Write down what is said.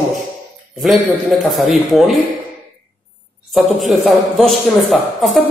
Βλέπει ότι είναι καθαρή η πόλη, θα δώσει και λεφτά. Αυτά που